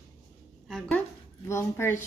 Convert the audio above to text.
Agora, vamos partir.